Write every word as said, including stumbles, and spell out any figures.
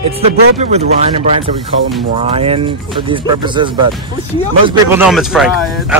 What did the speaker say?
It's the Bro Pit with Ryan and Brian, so we call him Ryan for these purposes, but most people know him as Frank.